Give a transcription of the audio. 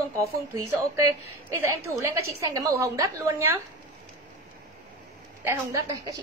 Có Phương Thúy rồi, ok. Bây giờ em thử lên các chị xem cái màu hồng đất luôn nhá. Đây hồng đất đây các chị.